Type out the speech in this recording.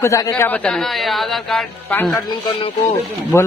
को जाकर क्या बताना है? ये आधार card, pan card link करने को। बोल।